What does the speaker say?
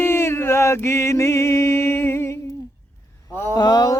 রাগিনী।